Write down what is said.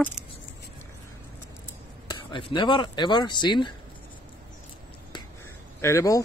I've never ever seen edible.